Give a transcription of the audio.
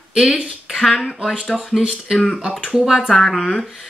Ich kann euch doch nicht im Oktober sagen,